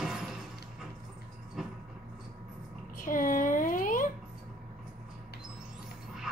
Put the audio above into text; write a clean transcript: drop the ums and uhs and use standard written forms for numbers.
Okay.